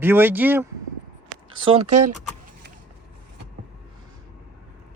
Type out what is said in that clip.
BYD Song L.